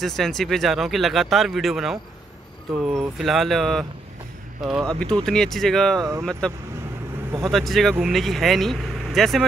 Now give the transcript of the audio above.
Consistency पे जा रहा हूँ कि लगातार वीडियो बनाऊँ। तो फ़िलहाल अभी तो उतनी अच्छी जगह, मतलब बहुत अच्छी जगह घूमने की है नहीं। जैसे मैं